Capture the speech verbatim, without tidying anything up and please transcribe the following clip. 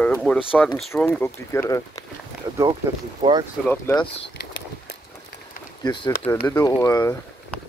More the silent strong dog, you get a, a dog that barks a lot less, gives it a little uh,